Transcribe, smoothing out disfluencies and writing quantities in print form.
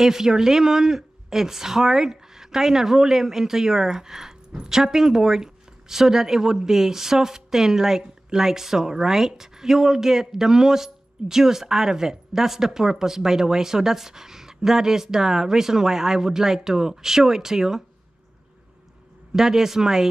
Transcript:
If your lemon, it's hard, kind of roll them into your chopping board so that it would be softened like so, right? You will get the most juice out of it. That's the purpose, by the way. So that is the reason why I would like to show it to you. That is my